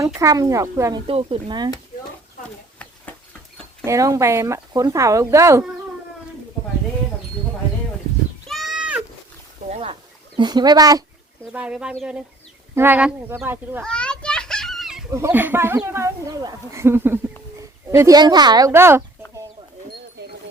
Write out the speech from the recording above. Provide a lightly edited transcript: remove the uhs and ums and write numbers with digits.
มันค่ำเหรอเพื่อมีตู้ขึ้นมา เดี๋ยวลงไปค้นข่าวลูกเด้อ อยู่กับไปเด้บัดนี้อยู่กับไปเด้บัดนี้ เป็นยังล่ะ บ๊ายบาย บ๊ายบายบ๊ายบายไม่ด้วยเนี่ย บ๊ายบายกัน บ๊ายบายสิลูกอ่ะ บ๊ายบายบ๊ายบายได้ละ อยู่เทียงถ่ายลูกเด้อ เพลงบ่เออเพลง